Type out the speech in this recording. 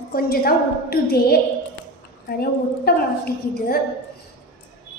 கொஞ்சம் தான் ஒட்டுதே, நிறைய ஒட்ட மாட்டேங்குது.